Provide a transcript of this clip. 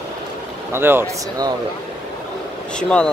Na deorce, dobra. Siemano.